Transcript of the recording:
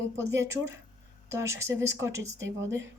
Pod wieczór to aż chcę wyskoczyć z tej wody.